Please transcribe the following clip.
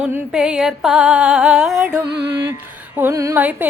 உன் பெயர் பாடும் உண்மை.